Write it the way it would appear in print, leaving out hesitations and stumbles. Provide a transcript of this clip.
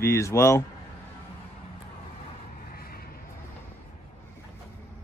As well.